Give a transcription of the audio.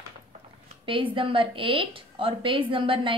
Page number 8 और page number 9।